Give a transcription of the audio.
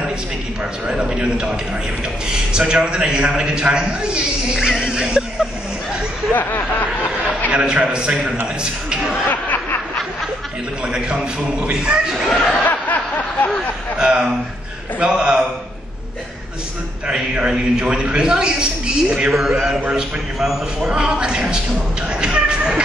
Any speaking parts, all right? I'll be doing the talking. All right, here we go. So, Jonathan, are you having a good time? Oh, yeah. You gotta try to synchronize. You look like a kung fu movie. Are you enjoying the cruise? Oh, yes, indeed. Have you ever had words put in your mouth before? Oh, my parents do all the time.